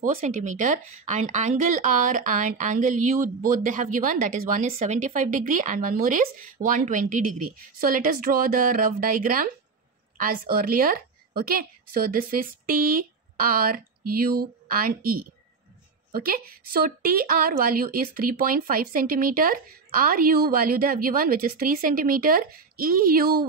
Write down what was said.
4 centimeter, and angle R and angle U both they have given, that is one is 75 degree and one more is 120 degree. So let us draw the rough diagram as earlier. Okay, so this is T, R, U and E. Okay, so TR value is 3.5 centimeter, RU value they have given, which is 3 centimeter, EU